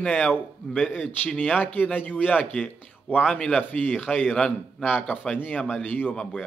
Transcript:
Ya chini yake na juu yake. Waamila fihi khairan, na akafanyia mali hiyo mambo ya.